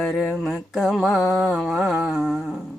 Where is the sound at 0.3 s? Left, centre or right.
Centre.